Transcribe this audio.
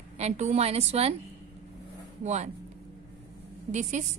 and 2 minus 1, 1. This is